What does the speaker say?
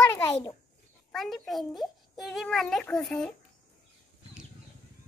కూరగాయలు పండిపోయింది. ఇది మళ్ళీ కోసారు.